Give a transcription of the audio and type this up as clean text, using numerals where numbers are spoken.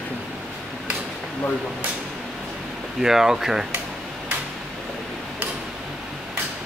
Low ones. Yeah, okay.